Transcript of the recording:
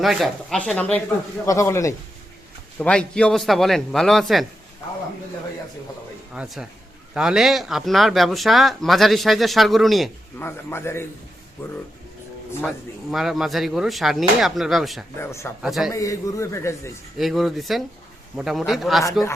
নয়টা। তো আসেন, আমরা একটু কথা বলে নেই। তো ভাই, কি অবস্থা বলেন, ভালো আছেন? আলহামদুলিল্লাহ ভাই, আছি ভালো ভাই। আচ্ছা, তাহলে আপনার ব্যবসা মাঝারি সাইজের ষাঁড় গরু নিয়ে? মাঝারি গরুর সাইজ নিয়ে। মাঝারি গরু ষাঁড় নিয়ে আপনার ব্যবসা। ব্যবসা। আচ্ছা। প্রথমে এই গরু প্যাকেজ দিয়েছি। এই গরু দিচ্ছেন মোটামুটি। তারপরে আজকেও।